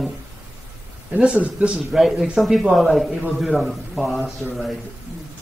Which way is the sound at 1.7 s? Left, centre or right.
Centre.